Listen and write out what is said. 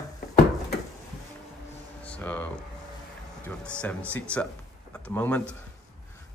So we do have the 7 seats up at the moment.